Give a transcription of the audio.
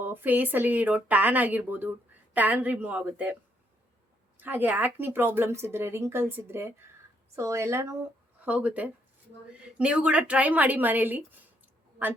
ಫೇಸಲ್ಲಿ ಇರೋ ಟ್ಯಾನ್ ಆಗಿರ್ಬೋದು, tan remove ಆಗುತ್ತೆ. ಹಾಗೆ ಆ್ಯಕ್ನಿ ಪ್ರಾಬ್ಲಮ್ಸ್ ಇದ್ದರೆ, ರಿಂಕಲ್ಸ್ ಇದ್ದರೆ, ಸೊ ಎಲ್ಲನೂ ಹೋಗುತ್ತೆ. ನೀವು ಕೂಡ ಟ್ರೈ ಮಾಡಿ ಮನೇಲಿ. ಅಂತ.